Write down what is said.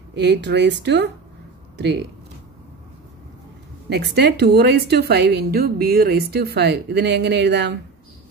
8 raise to 3. Next 2 raise to 5 into b raise to 5. ഇതിനെ എങ്ങനെ എഴുതാം?